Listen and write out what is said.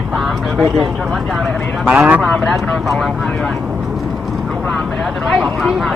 3หรือใกล้เคียงชนวัดยางในขณะนี้ มาแล้วนะ ลุกลามไปแล้วจำนวน2หลังคาเรือน ลุกลามไปแล้วจำนวน2หลังคา